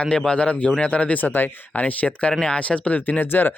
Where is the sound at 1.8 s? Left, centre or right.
Left.